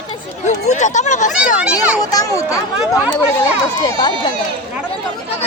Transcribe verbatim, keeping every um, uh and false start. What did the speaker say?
ஊத்தத்தாமல first. கீழே ஊத்தாம ஊத்து. ஃபர்ஸ்ட் பாருங்க.